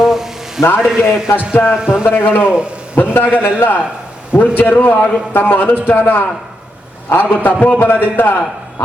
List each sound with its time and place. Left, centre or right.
0.0 s a sound: centre
0.6 s a man's voice: left
0.9 s a man's voice: centre
1.7 s a man's voice: centre
2.0 s a man's voice: left
2.4 s a man's voice: centre
3.2 s a man's voice: left